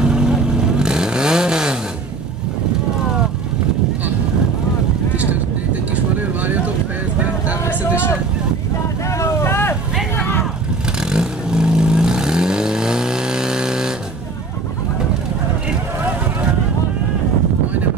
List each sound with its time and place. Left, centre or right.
0.0 s vehicle: centre
5.1 s vehicle: right
9.1 s vehicle: left
10.1 s vehicle: left
11.0 s vehicle: centre